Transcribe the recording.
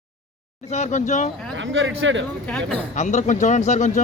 Sir కొంచెం అందరూ కొంచెం చూడండి సార్ కొంచెం.